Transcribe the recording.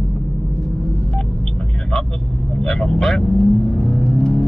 Okay, dann ist einmal vorbei.